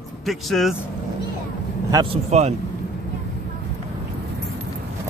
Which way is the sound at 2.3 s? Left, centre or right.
Right.